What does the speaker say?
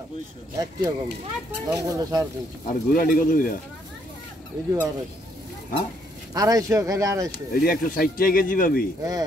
একটিও কম দাম করলে 350। আর গুড়াটি কত করে? এই যে 250। হ্যাঁ, 250, খালি 250। এটি 160 টাকা কেজি পাবি। হ্যাঁ।